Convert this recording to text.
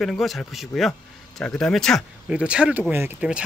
빼는 거 잘 보시고요. 자, 그 다음에 차. 우리도 차를 또 구매했기 때문에 차.